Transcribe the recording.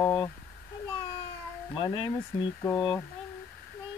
Hello. My name is Nico. My name